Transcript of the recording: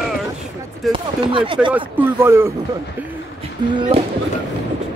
Das Ding ist Pulver.